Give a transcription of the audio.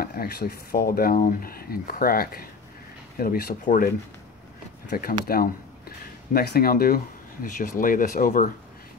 Actually fall down and crack. It'll be supported if it comes down. Next thing I'll do is just lay this over.